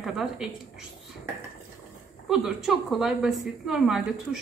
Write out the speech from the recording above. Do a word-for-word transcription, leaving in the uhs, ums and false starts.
Kadar ekliyoruz. Budur. Çok kolay, basit. Normalde turşu